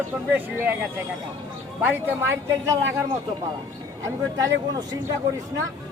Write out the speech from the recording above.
বেশি হয়ে গেছে কাকা, বাড়িতে মায়ের কেলটা লাগার মতো পালা। আমি কই তাহলে কোনো চিন্তা করিস না।